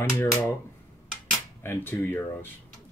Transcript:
€1 and €2.